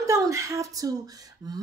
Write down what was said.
Don't have to.